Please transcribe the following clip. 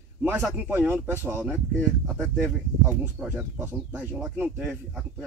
Mas acompanhando o pessoal, né? Porque até teve alguns projetos que passaram da região lá que não teve acompanhamento.